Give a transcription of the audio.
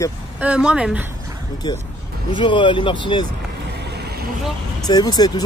Moi-même. Ok. Bonjour Ali Martinez. Bonjour. Savez-vous que ça va être le jour